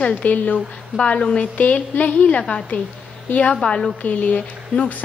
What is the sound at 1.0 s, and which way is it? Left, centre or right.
Speech, left.